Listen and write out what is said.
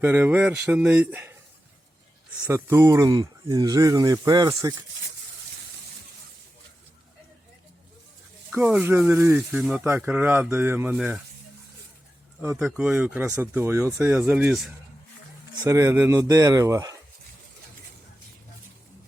Неперевершений Сатурн, інжирний персик. Кожен рік він отак радує мене отакою красотою. Оце я заліз всередину дерева.